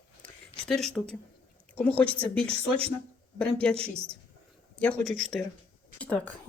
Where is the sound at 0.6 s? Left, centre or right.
Centre.